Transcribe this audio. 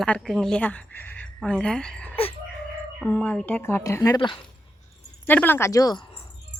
நல்லா இருக்குங்க இல்லையா? வாங்க அம்மா வீட்டை காட்டுறேன். நடுப்பலாம் நடுப்பலாம் காஜு.